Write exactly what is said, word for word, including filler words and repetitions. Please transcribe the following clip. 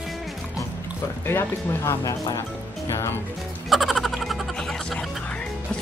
Oh, ilapit mo yung camera para. Yum. A S M R.